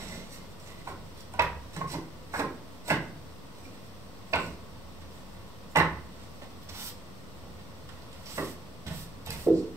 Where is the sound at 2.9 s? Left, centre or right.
Right.